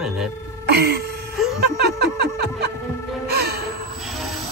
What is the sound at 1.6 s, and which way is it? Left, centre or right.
Music, right.